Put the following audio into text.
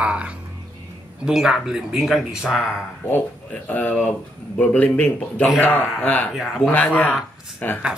Bunga belimbing kan bisa. Oh, belimbing, jongkol. Ya, nah, ya, bunganya. Nah.